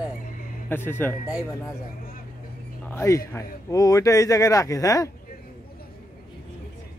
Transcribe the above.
আচ্ছা আচ্ছা, I high, ও ওইটা এই জায়গায় রাখে। হ্যাঁ।